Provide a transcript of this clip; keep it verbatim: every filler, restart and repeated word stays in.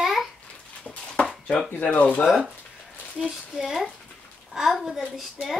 Çok güzel oldu. Düştü. Al, bu da düştü.